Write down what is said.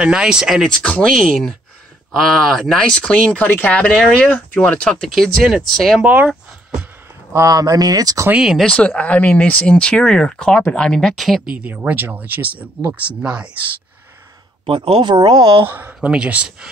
Nice, and it's clean. Nice, clean cuddy cabin area. If you want to tuck the kids in at Sandbar. I mean, it's clean. This, I mean, this interior carpet, I mean, that can't be the original. It's just, it looks nice. But overall, let me just